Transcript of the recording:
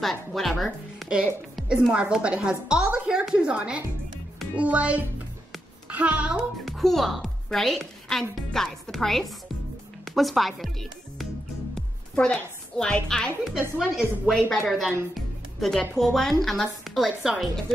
But whatever. It is Marvel, but it has all the characters on it. Like, how cool, right? And guys, the price was $5.50 for this. Like, I think this one is way better than the Deadpool one, unless, like, sorry, if